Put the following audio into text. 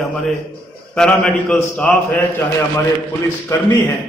हमारे paramedical staff है, चाहे हमारे पुलिस कर्मी हैं।